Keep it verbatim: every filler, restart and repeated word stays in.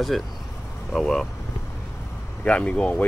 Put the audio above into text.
Is it? Oh well. It got me going way.